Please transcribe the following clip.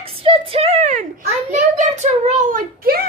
Extra turn! You get to roll again.